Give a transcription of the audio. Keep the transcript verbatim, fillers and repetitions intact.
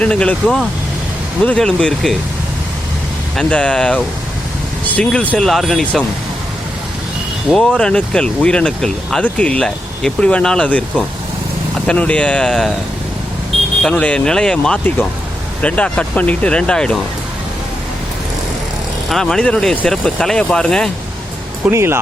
உயிரினங்களுக்கும் முதுகெலும்பு இருக்குது. அந்த single cell organism, ஓர் அணுக்கள் உயிரணுக்கள், அதுக்கு இல்லை. எப்படி வேணாலும் அது இருக்கும். தன்னுடைய தன்னுடைய நிலையை மாற்றிக்கும். ரெண்டாக கட் பண்ணிக்கிட்டு ரெண்டாயிடும். ஆனால் மனிதனுடைய சிறப்பு, தலையை பாருங்கள், குனியலாம்.